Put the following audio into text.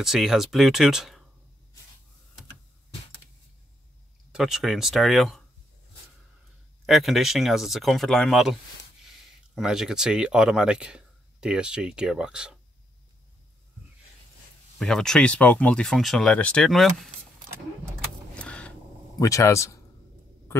You can see has Bluetooth, touchscreen stereo, air conditioning as it's a Comfortline model, and as you can see, automatic DSG gearbox. We have a 3-spoke multifunctional leather steering wheel, which has